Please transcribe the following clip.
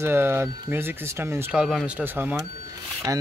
Music system installed by Mr. Salman, and.